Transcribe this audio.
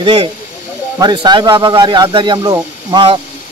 ఇదే మరి సాయిబాబా గారి ఆధ్వర్యంలో మా